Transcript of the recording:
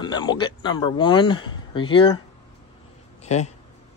And then we'll get number 1 right here. Okay.